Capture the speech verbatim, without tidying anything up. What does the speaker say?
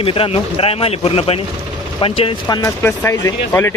मित्रांनो, ड्राय माल आहे पूर्णपणे. पंचेचाळीस पन्नास प्लस साईज आहे, क्वालिटी.